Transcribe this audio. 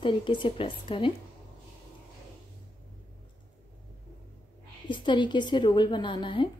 तरीके से प्रेस करें। इस तरीके से रोल बनाना है।